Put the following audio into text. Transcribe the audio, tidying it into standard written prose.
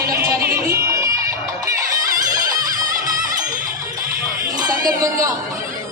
జరిగింది. ఈ సందర్భంగా.